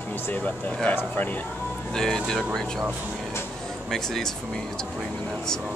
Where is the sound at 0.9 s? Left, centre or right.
Left.